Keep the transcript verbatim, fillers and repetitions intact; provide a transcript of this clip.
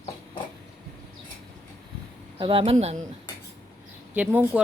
เพราะว่ามันนั่นเจ็ดโมงกว่า